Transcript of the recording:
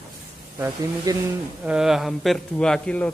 Berarti mungkin hampir 2 kilo.